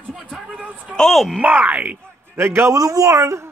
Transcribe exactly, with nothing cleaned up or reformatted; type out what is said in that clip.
Oh my! They go with a one.